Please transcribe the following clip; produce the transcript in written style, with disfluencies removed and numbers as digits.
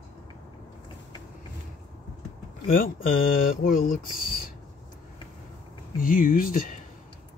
Well, oil looks used.